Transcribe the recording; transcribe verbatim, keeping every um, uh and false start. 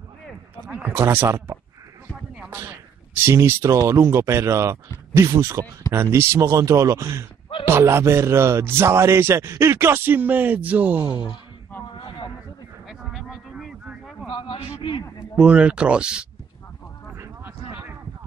Ancora Sarpa. Sinistro lungo per Di Fusco, grandissimo controllo, palla per Zavarese, il cross in mezzo. Buono il cross.